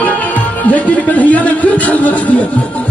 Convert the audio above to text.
लेकिन कन्हैया ने फिर छल रच दिया।